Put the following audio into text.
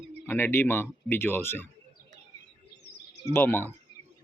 અને ડીમાં બીજો આવશે. બમાં.